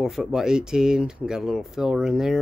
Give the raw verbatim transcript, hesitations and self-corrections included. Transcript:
Four foot by eighteen. Got a little filler in there.